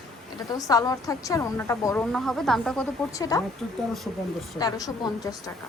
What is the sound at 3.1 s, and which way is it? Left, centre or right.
Speech, centre.